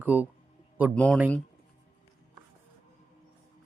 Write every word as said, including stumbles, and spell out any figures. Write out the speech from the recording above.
Good morning.